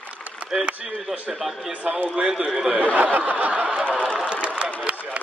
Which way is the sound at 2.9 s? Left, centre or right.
Right.